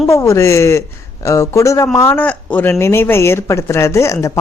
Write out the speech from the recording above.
ரொம்ப ஒரு கொடூரமான ஒரு நினைவை ஏற்படுத்துறது அந்த.